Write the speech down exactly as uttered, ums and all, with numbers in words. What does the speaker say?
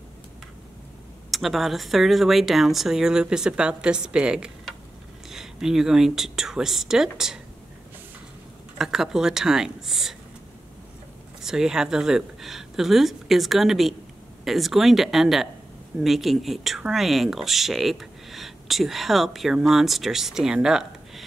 About a third of the way down, so your loop is about this big. And you're going to twist it a couple of times. So you have the loop. The loop is going to be is going to end up making a triangle shape to help your monster stand up.